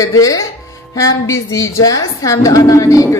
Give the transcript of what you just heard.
Hem biz yiyeceğiz hem de anneanneye.